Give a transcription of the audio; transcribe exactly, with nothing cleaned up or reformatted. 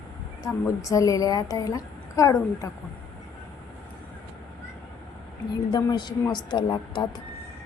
तांबूस झालेले आहे. आता याला काढून टाकू. एकदम असे मस्त लागतात.